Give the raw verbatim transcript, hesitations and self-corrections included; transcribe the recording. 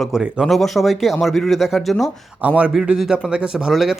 করে। ধন্যবাদ সবাইকে আমার ভিডিওটি দেখার জন্য। আমার ভিডিওটি যদি আপনাদের কাছে ভালো লেগে